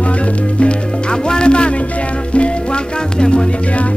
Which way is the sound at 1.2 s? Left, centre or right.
Left.